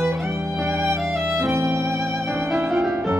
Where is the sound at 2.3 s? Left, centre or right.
Right.